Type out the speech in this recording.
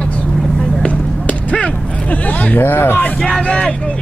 Two. Yeah. Come on, Gavin!